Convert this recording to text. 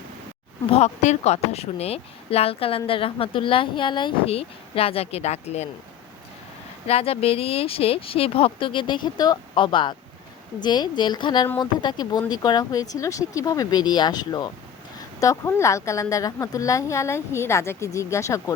ভক্তের কথা শুনে লাল কালান্দার রহমাতুল্লাহি আলাইহি রাজাকে ডাকলেন। রাজা বেরিয়ে এসে সেই ভক্তকে দেখে তো অবাক যে জেলখানার মধ্যে তাকে বন্দি করা হয়েছিল, সে কিভাবে বেরিয়ে আসলো। তখন লাল কালান্দার রহমতুল্লাহি আলাইহি রাজাকে জিজ্ঞাসা করলেন।